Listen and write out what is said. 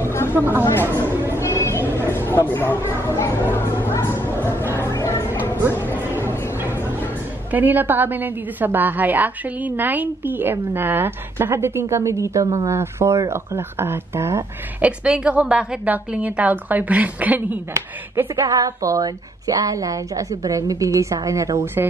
Kanina pa kami nandito sa bahay. Actually, 9 p.m. na. Nakadating kami dito mga 4 o'clock ata. Explain ko kung bakit duckling yung tawag ko kay Brent kanina. Kasi kahapon, si Alan tsaka si Brent may bigay sa akin na roses.